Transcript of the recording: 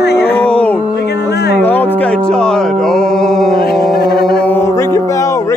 Oh, my arm's getting tired. Oh, ring your bell, ring.